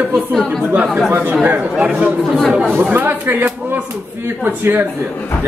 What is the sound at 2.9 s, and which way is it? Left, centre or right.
A man's voice, right.